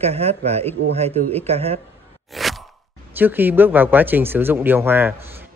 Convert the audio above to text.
XKH và XU24 XKH. Trước khi bước vào quá trình sử dụng điều hòa,